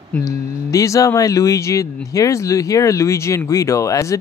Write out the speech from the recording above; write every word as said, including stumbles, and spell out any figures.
These are my Luigi. Here's Lu- here are Luigi and Guido. As it